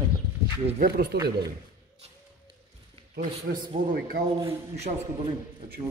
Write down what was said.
Још две просторија добиме. Тоа е све сводови, као у Шарско долина. Значи,